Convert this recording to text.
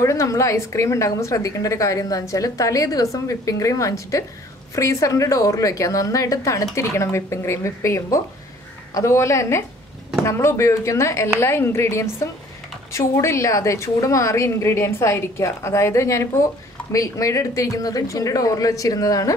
എപ്പോഴും നമ്മൾ ഐസ്ക്രീം ഉണ്ടാക്കുമ്പോൾ ശ്രദ്ധിക്കേണ്ട ഒരു കാര്യം എന്താണെന്ന് വെച്ചാൽ തലേ ദിവസം വിപ്പിംഗ് ക്രീം വാങ്ങിച്ചിട്ട് ഫ്രീസറിന്റെ ഡോറിൽ വെക്കുക. നന്നായിട്ട് തണുത്തിരിക്കണം whipping cream whip ചെയ്യുമ്പോൾ. അതുപോലെ തന്നെ നമ്മൾ ഉപയോഗിക്കുന്ന എല്ലാ ഇൻഗ്രീഡിയൻസും ചൂടില്ലാതെ, ചൂട് മാറിയ ഇൻഗ്രീഡിയൻസ് ആയിരിക്കുക. അതായത് ഞാനിപ്പോൾ മിൽക്ക് മെയ്ഡ് എടുത്തിരിക്കുന്നത് ഫ്രിഡ്ജിന്റെ ഡോറിൽ വെച്ചിരുന്നതാണ്.